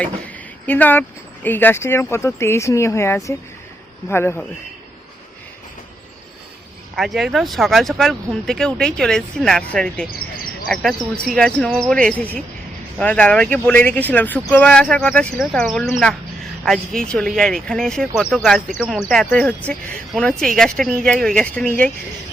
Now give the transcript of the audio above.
কিন্তু আমার এই গাছটা যেন কত তেজ নিয়ে হয়ে আছে, ভালো হবে। আজ একদম সকাল সকাল ঘুম থেকে উঠেই চলে এসেছি নার্সারিতে। একটা তুলসী গাছ নেবো বলে এসেছি। তোমার দাদাভাইকে বলে রেখেছিলাম শুক্রবার আসার কথা ছিল, তারপর বললাম না আজকেই চলে যাই। এখানে এসে কত গাছ দেখে মনটা এতই হচ্ছে, মনে হচ্ছে এই গাছটা নিয়ে যাই, ওই গাছটা নিয়ে যাই।